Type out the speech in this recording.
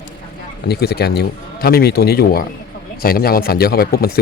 อันนี้คือสแกนนิ้ว ถ้าไม่มีตัวนี้อยู่อ่ะ ใส่น้ำยาลอนสันเยอะเข้าไปปุ๊บมันเสื่อม